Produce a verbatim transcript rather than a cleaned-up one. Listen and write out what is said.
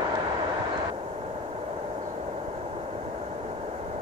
(no speech)